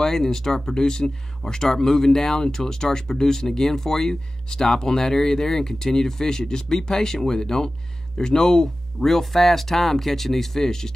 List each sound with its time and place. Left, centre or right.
0.0 s speech: centre
9.0 s speech: centre